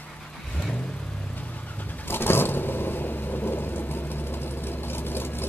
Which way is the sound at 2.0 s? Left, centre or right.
Left.